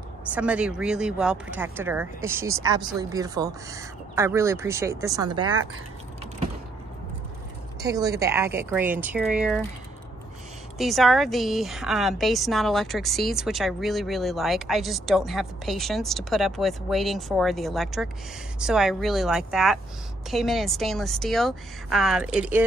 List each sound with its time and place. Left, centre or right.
0.3 s speech: centre
5.4 s speech: right
7.8 s speech: centre
10.8 s speech: centre